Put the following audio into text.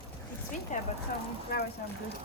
It's winter, but some flowers are beautiful.